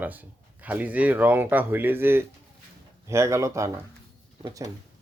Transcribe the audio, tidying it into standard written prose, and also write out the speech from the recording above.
আছে। খালি যে রংটা হইলে যে হয়ে গেল তা না, বুঝছেন?